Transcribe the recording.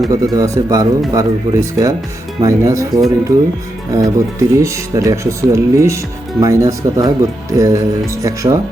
কত দেওয়া আছে? 12, 12-র উপরে square minus 4 into 32, তাহলে 144 মাইনাস কত হয়? 100।